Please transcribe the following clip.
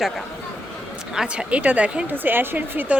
টাকা। আচ্ছা, এটা দেখেন, এটা হচ্ছে অ্যাশের ভিতরে।